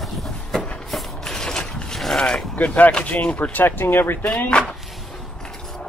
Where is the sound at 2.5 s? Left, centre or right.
Left.